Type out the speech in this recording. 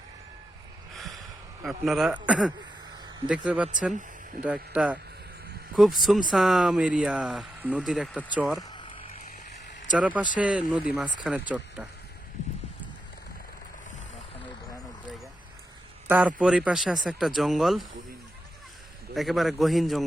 আপনারা দেখতে পাচ্ছেন এটা একটা খুব সুমসাম এরিয়া, নদীর একটা চর, চারপাশে নদী, মাঝখানে চরটা, তারপর এই পাশে আছে একটা জঙ্গল, একেবারে গহীন জঙ্গল।